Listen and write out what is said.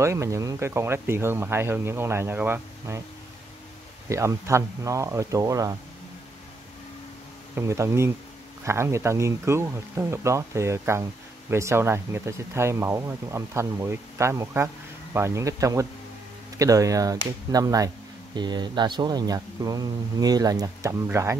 Mà những cái con đắt tiền hơn mà hay hơn những con này nha các bác. Đấy. Thì âm thanh nó ở chỗ là cho người ta hãng người ta nghiên cứu từ lúc đó thì càng về sau này người ta sẽ thay mẫu, nói chung âm thanh mỗi cái một khác. Và những cái trong cái đời cái năm này thì đa số là nhạc nghe là nhạc chậm rãi.